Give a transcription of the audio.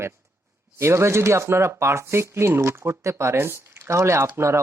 এভাবে যদি আপনারা পারফেক্টলি নোট করতে পারেন, তাহলে আপনারা